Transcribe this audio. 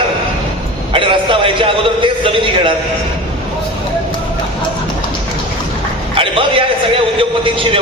आणि रस्ता व्हायच्या अगोदर तेच जमिनी घेणार आणि मग या सगळ्या उद्योगपतींशी.